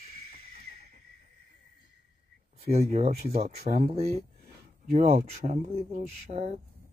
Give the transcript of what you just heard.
Feel you're she's all trembly. You're all trembly, little shark.